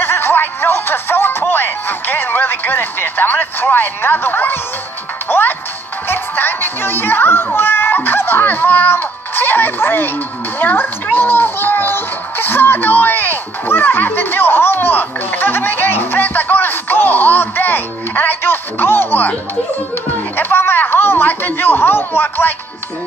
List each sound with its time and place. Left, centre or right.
0.0 s music: left
5.3 s a child's voice: left
20.3 s speech: left